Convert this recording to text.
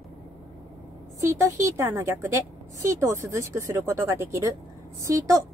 シートヒーターの逆でシートを涼しくすることができるシート